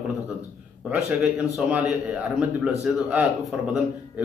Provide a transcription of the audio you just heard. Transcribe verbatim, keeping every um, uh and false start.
Kula tartanto. Wuxuu sheegay in Soomaaliya ee arrimo diblomaasiyadeed aada u fara badan.